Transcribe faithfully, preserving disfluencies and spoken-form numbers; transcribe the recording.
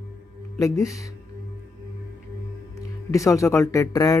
Like this. It is also called tetrad.